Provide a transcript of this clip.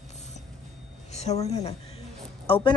So we're gonna open